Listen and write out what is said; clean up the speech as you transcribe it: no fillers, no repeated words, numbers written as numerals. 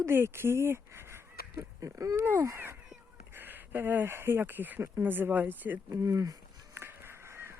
Які, ну, як їх називають?